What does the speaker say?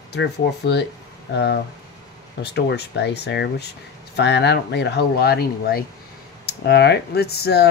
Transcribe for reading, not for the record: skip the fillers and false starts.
3 or 4 foot of storage space there, which is fine. I don't need a whole lot anyway. All right, let's